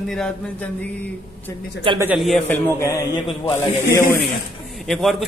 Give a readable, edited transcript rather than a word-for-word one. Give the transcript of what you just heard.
रात में चांदी की चटनी। चल बे चलिए, फिल्मों के हैं ये, कुछ वो अलग है, ये वो नहीं है। एक और कुछ।